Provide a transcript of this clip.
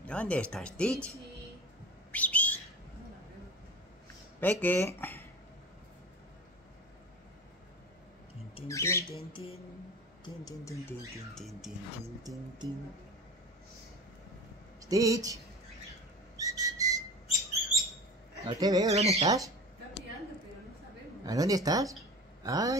¿Dónde está Stitch? Peque. Tin, tin, tin, tin, tin. Tin, tin, tin, tin, tin, tin, tin, tin, tin, tin. Stitch. No te veo, ¿dónde estás? Está piando, pero no sabemos. ¿A dónde estás? Ay.